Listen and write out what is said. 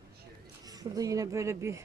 Şurada yine böyle bir